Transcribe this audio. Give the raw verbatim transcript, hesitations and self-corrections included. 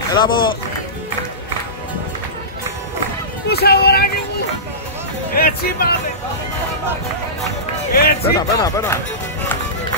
Έλα από εδώ. Πού είσαι, αγοράκι μου; Έτσι πάμε. Έτσι. Πένα, πένα, πένα.